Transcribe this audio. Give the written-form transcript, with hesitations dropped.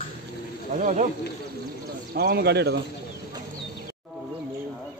आ जाओ आ जाओ। हाँ, मैं गाड़ी हटाता हूँ।